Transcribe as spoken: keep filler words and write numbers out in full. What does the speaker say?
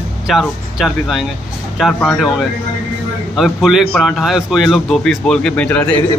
चार चार पीस आएंगे, चार पराठे होंगे। अभी फुल एक पराठा है, उसको ये लोग दो पीस बोल के बेच रहे थे।